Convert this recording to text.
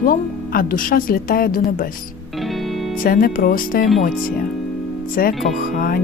А душа злітає до небес. Це не просто емоція, це кохання.